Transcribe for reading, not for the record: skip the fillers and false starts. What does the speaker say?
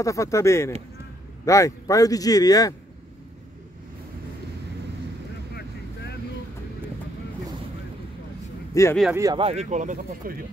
Fatta bene. Dai, paio di giri, eh. Via, via, via, vai Nicola, metto a posto io.